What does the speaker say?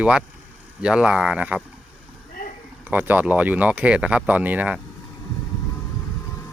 วัด ยะลานะครับ ก็จอดรออยู่นอกเขตนะครับ ตอนนี้นะฮะ